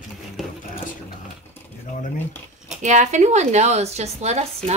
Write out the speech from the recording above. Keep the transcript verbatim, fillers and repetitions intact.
You can do it fast or not. You know what I mean? Yeah, if anyone knows, just let us know.